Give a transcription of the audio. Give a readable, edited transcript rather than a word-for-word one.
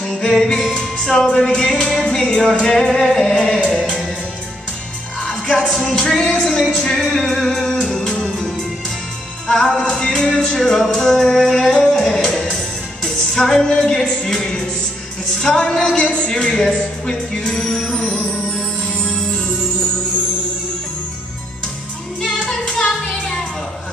Baby, so baby, give me your hand. I've got some dreams to make true. I've got the future all planned. It's time to get serious. It's time to get serious with you. I never thought that I.